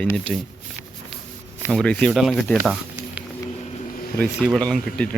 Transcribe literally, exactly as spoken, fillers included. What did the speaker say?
കഴിഞ്ഞിട്ട് നമുക്ക് റിസീവ്ഡെല്ലാം കിട്ടിയേട്ടാ, റിസീവ്ഡെല്ലാം കിട്ടിയിട്ടുണ്ട്.